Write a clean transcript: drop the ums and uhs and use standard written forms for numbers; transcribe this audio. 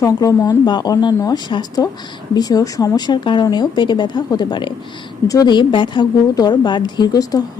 সংক্রমণ বা অন্যান্য স্বাস্থ্য বিষয়ক সমস্যার কারণেও পেটে ব্যথা হতে পারে। যদি ব্যথা গুরুতর বা দীর্ঘস্থ।